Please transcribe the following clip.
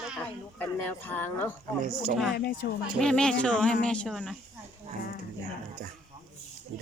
เป็นแนวทางเนาะ ไม่ส่ง แม่โชว์ แม่โชว์ให้แม่โชว์หน่อย อันนี้ตัวอย่างจ้ะ